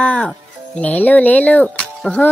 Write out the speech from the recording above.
ले लो ले लो। ओहो।